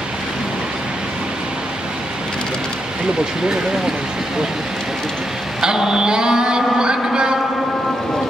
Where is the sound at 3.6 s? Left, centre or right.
Right.